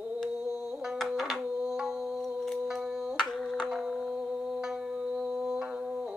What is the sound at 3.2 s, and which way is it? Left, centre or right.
Music, centre.